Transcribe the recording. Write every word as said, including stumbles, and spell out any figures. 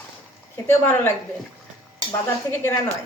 খেতেও ভালো লাগবে, বাজার থেকে কেনা নয়।